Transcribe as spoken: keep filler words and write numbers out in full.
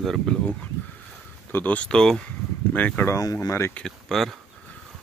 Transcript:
तो दोस्तों मैं खड़ा हूँ हमारे खेत पर।